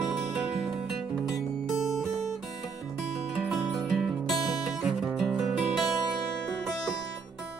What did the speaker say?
(no speech)